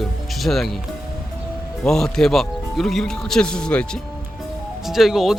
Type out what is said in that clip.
주차장이. 와, 대박. 이렇게 꽉 차 있을 수가 있지? 진짜 이거.